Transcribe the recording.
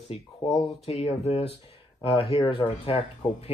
The quality of this. Here's our tactical